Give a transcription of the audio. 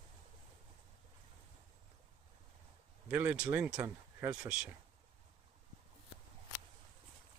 Village Linton, Hertfordshire.